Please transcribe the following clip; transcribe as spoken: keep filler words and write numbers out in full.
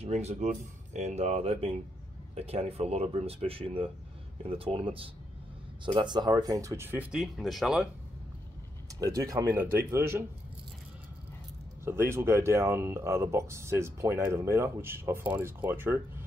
Rings are good, and uh, they've been accounting for a lot of bream, especially in the in the tournaments. So that's the Hurricane Twitch fifty in the shallow. They do come in a deep version. So these will go down, uh, the box says zero point eight of a meter, which I find is quite true.